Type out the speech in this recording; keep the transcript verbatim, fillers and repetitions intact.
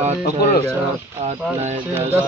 आठ, नौ, दस।